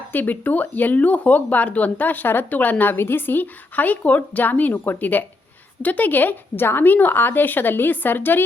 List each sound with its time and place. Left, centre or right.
0.1 s speech: left